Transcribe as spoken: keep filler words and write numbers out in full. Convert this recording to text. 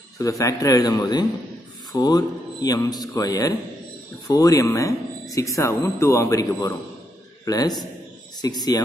So இதை ஃபேக்டராக எழுதும் போது four M square, four எம்மை சிக்ஸாகவும் டூவாகவும் பிரிக்க போகிறோம், plus six M.